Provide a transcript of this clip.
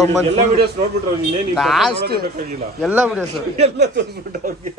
ಎಲ್ಲ ವಿಡಿಯೋಸ್ ನೋಡ್ಬಿಟ್ರು, ಇನ್ನೇನು ಲಾಸ್ಟ್ ಬೇಕಾಗಿಲ್ಲ. ಎಲ್ಲ ವಿಡಿಯೋಸ್. ಎಲ್ಲ ತೋರಿಸ್ಬಿಟ್ಟು ಅವ್ರಿಗೆ.